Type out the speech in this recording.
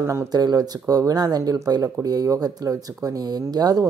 முத்திரையில் வச்சுக்கோ, வீணாதண்டில் பயிலக்கூடிய யோகத்தில் வச்சுக்கோ, நீ எங்கேயாவது.